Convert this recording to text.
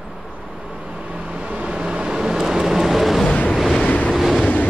(no speech)